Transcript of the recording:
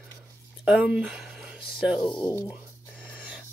So.